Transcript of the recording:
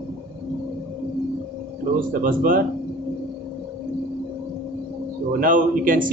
Close the busbar. So now you can see.